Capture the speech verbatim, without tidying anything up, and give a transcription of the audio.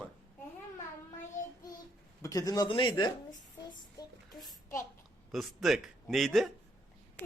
Aha, mama yedik. Bu kedinin adı neydi? Fıstık, fıstık. Fıstık. Neydi?